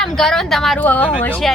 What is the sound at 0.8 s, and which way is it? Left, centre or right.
Speech, left.